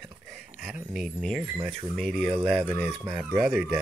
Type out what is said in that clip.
I don't need near as much remedial loving as my brother does.